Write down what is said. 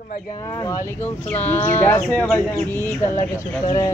भाईजान। वालेकुम सलाम। कैसे हो भाईजान? ठीक, अल्लाह का शुक्र है।